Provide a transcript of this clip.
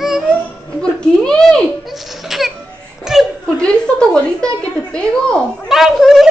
¿Por qué? ¿Por qué le dices a tu abuelita que te pego?